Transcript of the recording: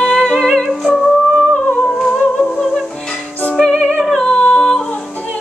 Spirate.